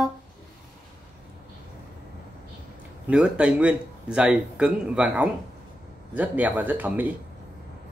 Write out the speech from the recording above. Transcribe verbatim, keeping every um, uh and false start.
Nứa Tây Nguyên dày, cứng, vàng óng, rất đẹp và rất thẩm mỹ.